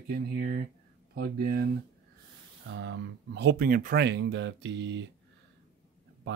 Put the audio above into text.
In here, plugged in. I'm hoping and praying that the